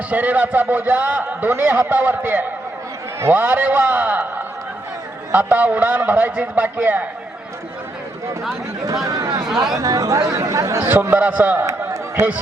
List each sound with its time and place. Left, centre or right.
0.1 s a man's voice: right
9.0 s speech: right
10.3 s speech: right
11.1 s a man's voice: right
11.8 s chatter: right